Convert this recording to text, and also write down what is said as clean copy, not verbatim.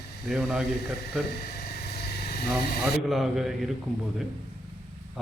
தேவனாகிய கர்த்தர் நாம் ஆடுகளாக இருக்கும்போது.